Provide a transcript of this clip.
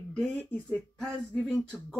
Day is a thanksgiving to God.